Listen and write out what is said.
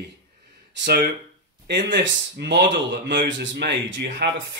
So in this model that Moses made, you had a